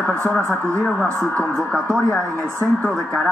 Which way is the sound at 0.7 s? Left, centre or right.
Centre.